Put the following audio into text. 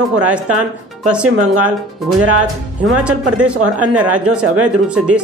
को राजस्थान, पश्चिम बंगाल, गुजरात, हिमाचल प्रदेश और अन्य राज्यों से अवैध रूप से देश।